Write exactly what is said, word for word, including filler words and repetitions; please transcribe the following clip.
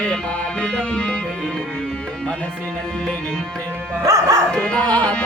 ಮಾಡಿದಂತೆ ಮನಸ್ಸಿನಲ್ಲಿ ನಿಂತಿರುವ ಮಂಜುನಾಥ.